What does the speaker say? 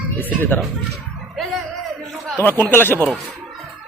এই সিটে দাঁড়াও। তোমরা কোন ক্লাসে পড়ো?